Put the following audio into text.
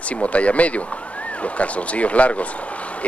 Máximo talla medio, los calzoncillos largos.